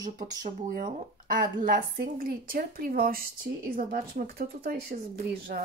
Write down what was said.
Potrzebują, a dla singli cierpliwości i zobaczmy, kto tutaj się zbliża.